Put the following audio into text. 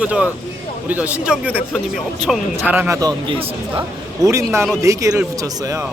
우리 신정규 대표님이 엄청 자랑하던 게 있습니다. 올인나노 4개를 붙였어요.